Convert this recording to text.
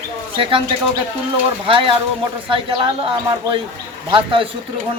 সেখান থেকে ওকে তুললো ওর ভাই আর ও মোটর সাইকেল আলো, আমার ওই ভাস্তা ওই শত্রুঘ্ন।